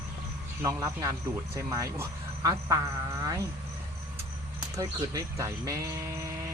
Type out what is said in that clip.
น้องรับงานดูดใช่ไหมอ้าตาย เคยคืนได้ใจแม่